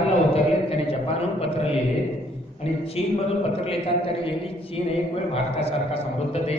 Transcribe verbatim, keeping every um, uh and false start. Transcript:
उतरले, त्यांनी जपानहून पत्र लिहिले आणि चीनमधून पत्र लिहिताना त्यांनी लिहिली, चीन एक वेळ भारतासारखा समृद्ध देश.